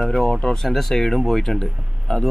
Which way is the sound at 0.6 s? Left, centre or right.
Centre.